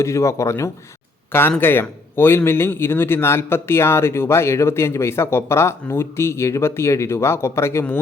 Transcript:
1 രൂപ കുറഞ്ഞു. Kangayam oil milling 246 രൂപ 75 പൈസ. കൊപ്ര 177 രൂപ. കൊപ്രയ്ക്ക് 3